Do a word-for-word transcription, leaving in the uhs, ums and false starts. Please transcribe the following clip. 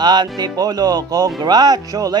Antipolo. Congratulations!